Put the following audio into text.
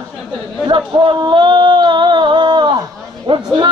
لك والله.